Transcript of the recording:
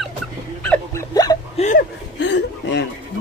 Ayan.